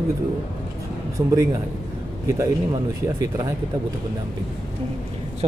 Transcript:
Gitu, sumringah. Kita ini manusia, fitrahnya kita butuh pendamping.